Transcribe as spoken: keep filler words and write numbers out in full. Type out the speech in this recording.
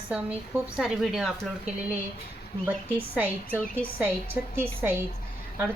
असं मी खूप सारे व्हिडिओ अपलोड केलेले, बत्तीस साईज, चौतीस साईज, छत्तीस साईज.